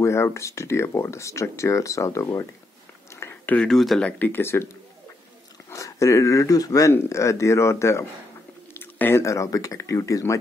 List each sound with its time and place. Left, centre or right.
0.0 s speech: left
3.1 s a sound: left
3.4 s speech: centre
3.7 s speech: centre
4.0 s speech: left
5.7 s speech: left
8.7 s chewing: left
9.2 s speech: left